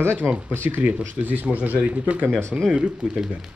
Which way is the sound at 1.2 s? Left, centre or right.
Right.